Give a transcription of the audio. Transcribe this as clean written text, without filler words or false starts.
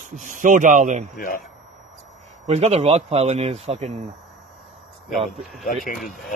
So dialed in. Yeah. Well, he's got the Rockpile in his fucking. Yeah, that changes.